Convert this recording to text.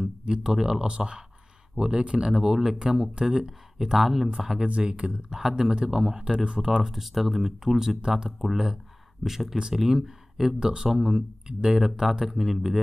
دي الطريقة الأصح، ولكن أنا بقولك كمبتدئ اتعلم في حاجات زي كده لحد ما تبقى محترف وتعرف تستخدم ال tools بتاعتك كلها بشكل سليم. ابدأ صمم الدايرة بتاعتك من البداية.